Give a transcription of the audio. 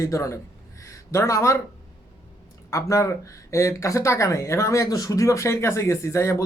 এই ধরনের। ধরেন আমার আপনার কাছে টাকা নেই, এখন আমি একজন সুদী ব্যবসায়ীর কাছে গেছি, যাইয়া।